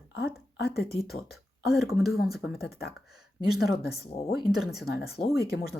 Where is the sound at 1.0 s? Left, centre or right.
Centre.